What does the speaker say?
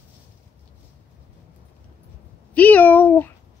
Theo!